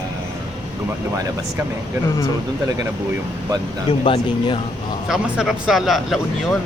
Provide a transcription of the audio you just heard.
Lumalabas kami, ganun. So doon talaga nabuo yung bond namin. Yung bonding niya. Oo. Saka masarap sa La Union.